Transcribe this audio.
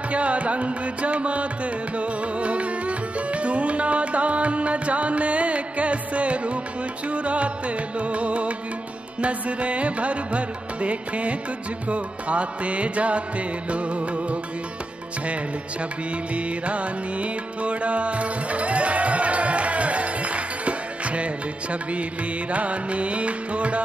क्या रंग जमाते लोग, तू नादान न जाने कैसे रूप चुराते लोग। नजरें भर भर देखें तुझको आते जाते लोग। छैल छबीली रानी थोड़ा, छैल छबीली रानी थोड़ा।